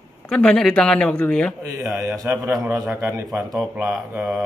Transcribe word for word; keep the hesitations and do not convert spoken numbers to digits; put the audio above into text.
Kan banyak di tangannya waktu itu ya. Iya, ya, saya pernah merasakan Ivan Toplak,